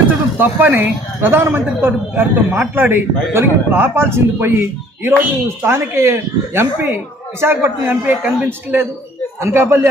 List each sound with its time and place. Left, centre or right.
0.3 s a man's voice: right